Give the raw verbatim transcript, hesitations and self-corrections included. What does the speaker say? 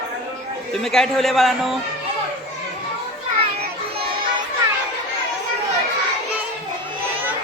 तुम्ही काय ठेवले बाळांनो?